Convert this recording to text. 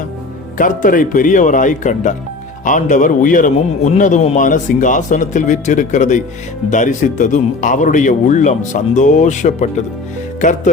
கர்த்தரை பெரியவராய் கண்டார். ஆண்டவர் உயரமும் உன்னதமுமான சிங்காசனத்தில் வீற்றிருக்கிறதை தரிசித்ததும் அவருடைய உள்ளம் சந்தோஷப்பட்டது. கர்த்தர்